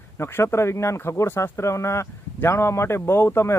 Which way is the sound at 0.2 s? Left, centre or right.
Left.